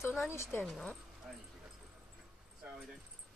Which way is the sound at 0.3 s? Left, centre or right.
Left.